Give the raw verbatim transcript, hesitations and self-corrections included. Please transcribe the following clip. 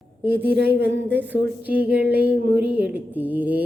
எதிராய் வந்த சூழ்ச்சிகளை முறியடித்தீரே.